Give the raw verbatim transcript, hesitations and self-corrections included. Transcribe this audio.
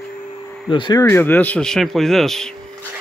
The theory of this is simply this.